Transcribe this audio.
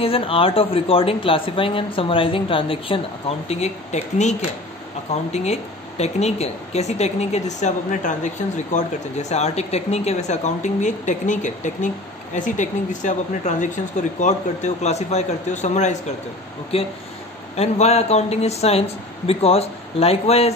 Is an art of recording, classifying and summarizing transaction. Accounting एक technique है, accounting एक technique है। कैसी टेक्निक है? जिससे आप अपने ट्रांजैक्शंस रिकॉर्ड करते हैं। जैसे आर्ट एक टेक्निक है, वैसे अकाउंटिंग भी एक टेक्निक है। टेक्निक, ऐसी टेक्निक जिससे आप अपने ट्रांजैक्शंस को रिकॉर्ड करते हो, क्लासीफाई करते हो, समराइज करते हो। Okay, and why accounting is science? Because likewise.